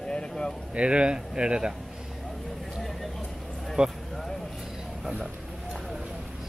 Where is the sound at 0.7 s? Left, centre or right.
Right.